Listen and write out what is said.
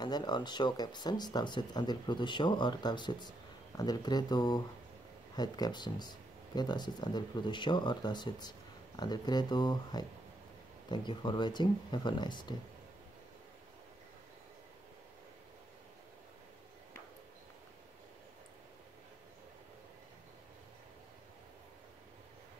And then on show captions, tap switch until blue to show or tap switch until gray to hide captions. Okay, tap switch until blue to show or tap switch until gray to hide. Thank you for watching. Have a nice day.